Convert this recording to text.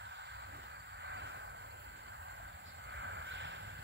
(no speech)